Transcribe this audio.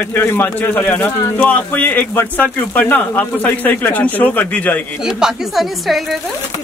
हिमाचल, हरियाणा, तो आपको ये एक व्हाट्सएप के ऊपर ना आपको सारी सारी कलेक्शन शो कर दी जाएगी। ये पाकिस्तानी स्टाइल रहता है।